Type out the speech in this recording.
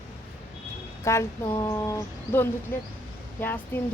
काल दोन धुतलेत, हे आज तीन.